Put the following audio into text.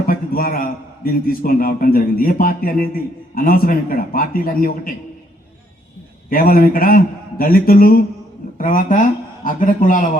ద్వారా దీన్ని తీసుకొని రావటం జరిగింది. ఏ పార్టీ అనేది అనవసరం ఇక్కడ, పార్టీలన్నీ ఒకటే. కేవలం ఇక్కడ దళితులు, తర్వాత అగ్రకులాల.